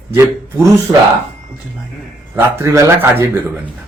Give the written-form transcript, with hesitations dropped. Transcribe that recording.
যে পুরুষরা রাত্রিবেলা কাজে বেরোবেন না।